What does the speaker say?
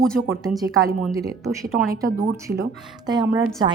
পুজো করতেন যে কালী মন্দিরে, তো সেটা অনেকটা দূর ছিল, তাই আমরা আর যাই।